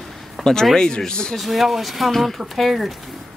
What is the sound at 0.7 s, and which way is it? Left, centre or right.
Speech, centre.